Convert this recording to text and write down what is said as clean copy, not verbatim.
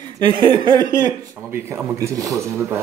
I'm gonna continue closing the back.